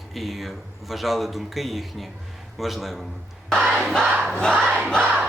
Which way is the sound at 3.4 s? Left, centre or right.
Centre.